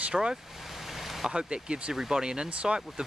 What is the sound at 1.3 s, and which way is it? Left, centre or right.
Speech, right.